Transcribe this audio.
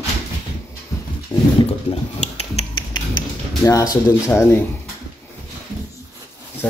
Ayan, likot na. May aso dun sa ano eh. Sa